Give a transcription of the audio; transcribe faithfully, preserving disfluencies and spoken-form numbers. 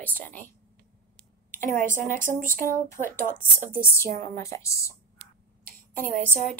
Waste any. Anyway, so next I'm just gonna put dots of this serum on my face. Anyway, so I